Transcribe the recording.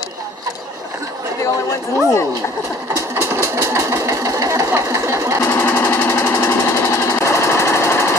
The only ones. Ooh.